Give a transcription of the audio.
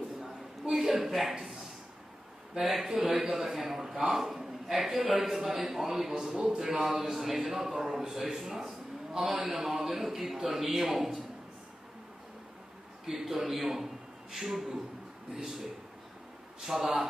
We can practice. But actual Harikatha cannot come. Actual Harikatha is only possible Trinada Visanechana, Tarara Visaishana, Amanina Manadina, Kirtaniyo. Kirtaniyo should do this way. Sada.